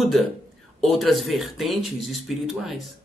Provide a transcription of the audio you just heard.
Outras vertentes espirituais.